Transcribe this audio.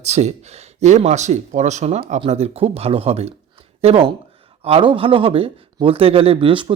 এ মাসে পড়াশোনা আপনাদের খুব ভালো হবে এবং আরও ভালো হবে বলতে গেলে বৃহস্পতি।